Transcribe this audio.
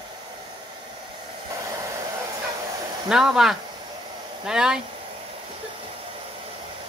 Nào bà, lại đây.